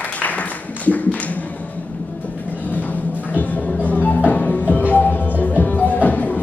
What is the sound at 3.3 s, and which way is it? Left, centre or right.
Music, left.